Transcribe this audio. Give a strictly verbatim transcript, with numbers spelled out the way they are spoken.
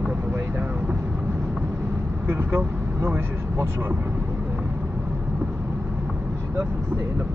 On the way down. Good as gold, no issues whatsoever. She doesn't sit in a